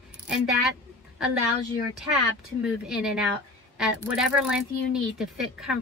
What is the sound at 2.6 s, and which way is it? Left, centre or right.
Speech, centre.